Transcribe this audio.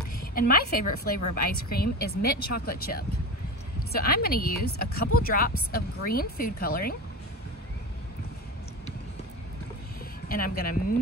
And my favorite flavor of ice cream is mint chocolate chip. So I'm going to use a couple drops of green food coloring, and I'm going to